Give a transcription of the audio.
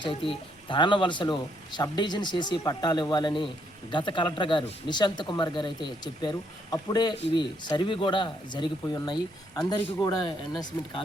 Panchayat తానవలసలో sub division చేసి పట్టాలు ఇవ్వాలని గత కలెక్టర్ గారు నిశాంత్ కుమార్ గారు అయితే చెప్పారు. అప్పుడే ఇవి సర్వే కూడా జరిగిపోయి ఉన్నాయి. అందరికీ కూడా ఎన్ఎస్మెంట్.